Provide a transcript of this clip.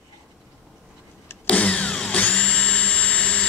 (no speech)